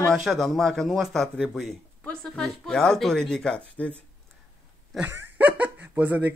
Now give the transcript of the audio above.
Așa, dar numai că nu asta trebuie. Poți să faci poză E altul ridicat, știți? Poză de